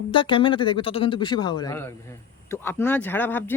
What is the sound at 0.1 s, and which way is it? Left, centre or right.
Speech, centre.